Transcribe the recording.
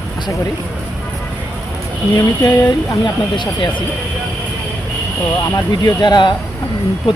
আশা করি নিয়মিত আমি আপনাদের সাথে আছি। তো আমার ভিডিও যারা